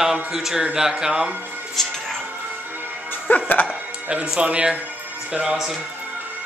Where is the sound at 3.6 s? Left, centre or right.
Centre.